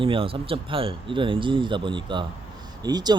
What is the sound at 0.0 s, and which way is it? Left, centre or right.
A man's voice, right.